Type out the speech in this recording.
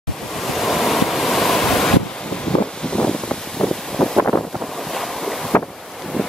(no speech)